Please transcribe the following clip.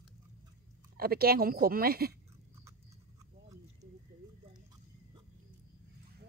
เอาไปแกงขมๆ ไหม